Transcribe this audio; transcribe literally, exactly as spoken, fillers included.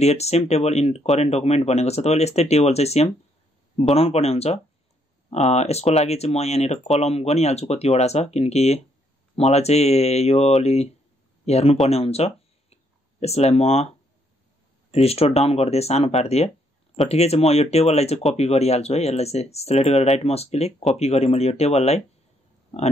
Create same table in current document भनेको छ। तपाईँले यस्तै टेबल चाहिँ सेम बनाउनु पर्ने हुन्छ। यसको लागि चाहिँ म यहाँनिर कलम गनिहाल्छु कतिवटा छ, किनकि मलाई चाहिँ यो अलि हेर्नुपर्ने हुन्छ। यसलाई म रिस्टोर डाउन गरिदिएँ, सानो पारिदिएँ। र ठिकै छ, म यो टेबललाई चाहिँ कपी गरिहाल्छु है। यसलाई चाहिँ सेलेक्ट गरेर right mouse click copy गरेँ मैले यो टेबललाई।